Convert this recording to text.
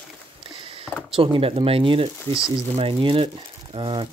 Talking about the main unit, this is the main unit.